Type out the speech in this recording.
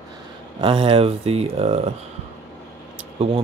I have the one.